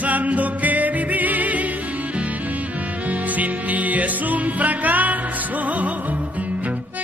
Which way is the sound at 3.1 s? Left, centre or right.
Right.